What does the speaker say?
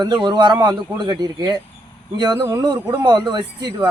வந்து ஒரு வாரமாக வந்து கூடு கட்டியிருக்கு. இங்கே வந்து 300 குடும்பம் வந்து வசிச்சுட்டு.